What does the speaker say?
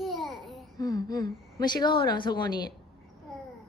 うんうん。虫がおるん、そこに。